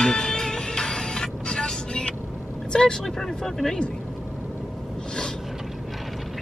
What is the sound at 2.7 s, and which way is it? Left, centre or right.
Speech, left.